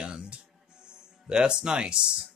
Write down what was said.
That's nice.